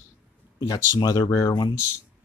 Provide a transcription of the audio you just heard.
We got some other rare ones.